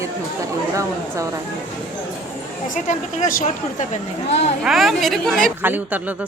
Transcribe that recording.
येत नव्हता, एवढा उंचावर आहे. ऐसे टाइम पे थोड़ा शॉर्ट कुर्ता पहनने का. हाँ, मेरे को नहीं. खाली उतरलो तर.